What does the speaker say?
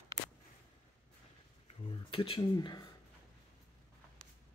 Your kitchen.